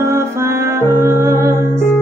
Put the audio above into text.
Of us.